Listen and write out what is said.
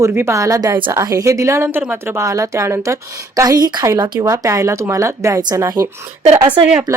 पूर्वी बाळाला द्यायचं आहे. हे दिल्यानंतर मात्र बाळाला त्यानंतर काहीही खायला किंवा प्यायला तुम्हाला द्यायचं नाही. तर असं हे आपलं.